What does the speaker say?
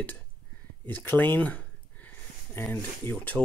Is clean and your tool.